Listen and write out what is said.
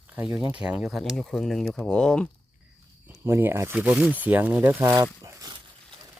ใครอยู่ยังแข็งอยู่ครับยังอยู่เครื่องหนึงอยู่ครับผม มื้อนี้อาจสิบ่มีเสียงนี่เด้อครับ